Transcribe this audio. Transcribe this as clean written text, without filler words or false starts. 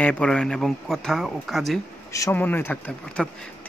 ন্যায়পরায়ণ এবং কথা ও কাজে সমন্বয় থাকতে হবে। অর্থাৎ।